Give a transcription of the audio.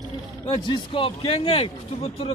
Va jiska olib keling, kutib o'tirib.